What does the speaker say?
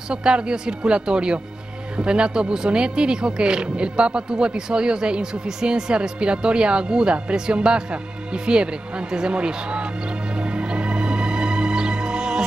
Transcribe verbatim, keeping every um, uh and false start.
Cardiocirculatorio. Renato Buzzonetti dijo que el Papa tuvo episodios de insuficiencia respiratoria aguda, presión baja y fiebre antes de morir.